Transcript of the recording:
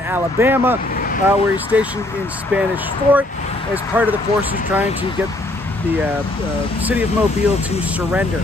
Alabama, where he's stationed in Spanish Fort as part of the forces trying to get the city of Mobile to surrender.